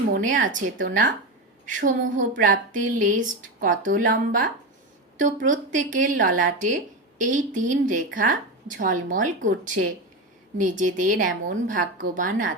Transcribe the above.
মনে আছে তো না? সমূহ প্রাপ্তির লিস্ট কত লম্বা। তো প্রত্যেকের ললাটে এই তিন রেখা ঝলমল করছে। নিজেদের এমন ভাগ্যবান।